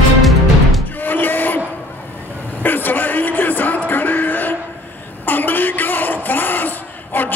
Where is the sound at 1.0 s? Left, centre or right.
Left.